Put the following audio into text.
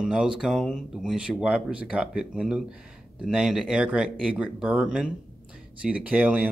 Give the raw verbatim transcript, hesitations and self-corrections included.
Nose cone, the windshield wipers, the cockpit window, the name of the aircraft, Egret Birdman. See the K L M.